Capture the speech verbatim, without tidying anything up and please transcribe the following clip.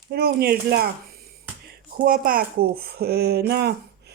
Również dla chłopaków y, na